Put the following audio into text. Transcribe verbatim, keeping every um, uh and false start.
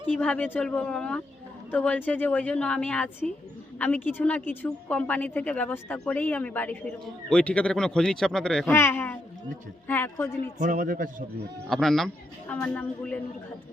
কিভাবে চলবো মামা? তো বলছে যে ওই জন্য আমি আছি, আমি কিছু না কিছু কোম্পানি থেকে ব্যবস্থা করেই আমি বাড়ি ফিরবো। ওই ঠিকাদারের কোনো খোঁজ নিচ্ছে আপনাদের এখন? হ্যাঁ হ্যাঁ নিচ্ছে। হ্যাঁ, খোঁজ নিচ্ছি। ফোন আমাদের কাছে সব জিনিস। আপনার নাম? আমার নাম গুলেনুর খাতুন।